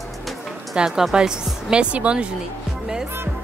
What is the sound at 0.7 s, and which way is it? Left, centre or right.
Speech, centre.